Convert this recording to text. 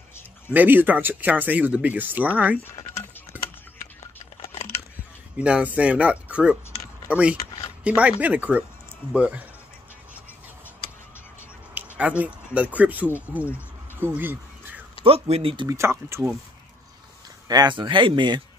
Maybe he was trying to say he was the biggest slime. You know what I'm saying? Not Crip. I mean, he might have been a Crip, but I think the Crips who he fuck with need to be talking to him. Asking, hey man,